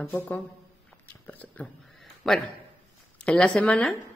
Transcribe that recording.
Tampoco. No. Bueno, en la semana.